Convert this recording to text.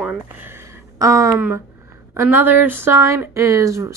Another sign is